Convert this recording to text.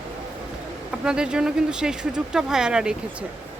আপনাদের জন্য কিন্তু সেই সুযোগটা ভাইয়ারা রেখেছে।